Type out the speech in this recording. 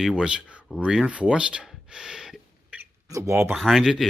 Was reinforced. The wall behind it